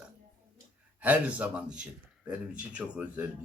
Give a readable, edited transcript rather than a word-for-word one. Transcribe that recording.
Her zaman için benim için çok özel bir